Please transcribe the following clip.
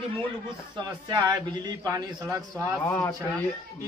मूलभूत समस्या है बिजली, पानी, सड़क, स्वास्थ्य, शिक्षा।